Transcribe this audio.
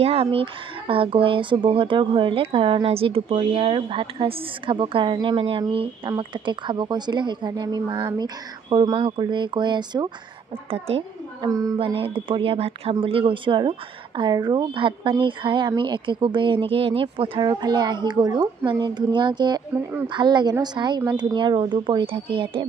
এতিয়া আমি গৈ আছোঁ বৌহঁতৰ ঘৰলৈ, কাৰণ আজি দুপৰীয়াৰ ভাত সাজ খাবৰ কাৰণে মানে আমাক তাতে খাব কৈছিলে। সেইকাৰণে আমি মা, আমি সৰু মা সকলোৱে গৈ আছোঁ তাতে, মানে দুপৰীয়া ভাত খাম বুলি গৈছোঁ। আৰু ভাত পানী খাই আমি একে কোবে এনেকৈ এনেই পথাৰৰ ফালে আহি গ'লোঁ। মানে ধুনীয়াকৈ, মানে ভাল লাগে ন চাই, ইমান ধুনীয়া ৰ'দো পৰি থাকে ইয়াতে।